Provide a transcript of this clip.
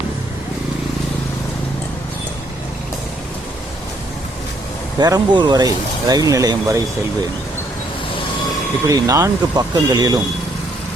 பெரம்பூர் வரை ரயில் நிலையம் வரை செல்வேன். இப்படி 4 பக்கங்களிலும்.